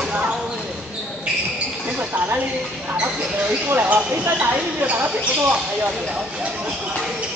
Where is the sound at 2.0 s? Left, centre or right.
Right.